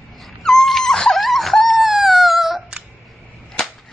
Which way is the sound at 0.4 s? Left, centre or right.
Centre.